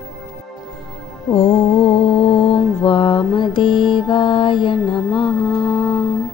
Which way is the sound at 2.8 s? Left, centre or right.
Centre.